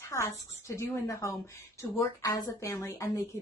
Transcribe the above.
Tasks to do in the home to work as a family, and they could